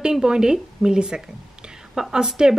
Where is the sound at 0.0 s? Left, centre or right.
Centre.